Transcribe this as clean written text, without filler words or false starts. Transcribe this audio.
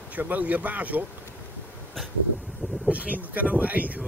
Zo'n mooie baas op. Misschien kan ik wel even.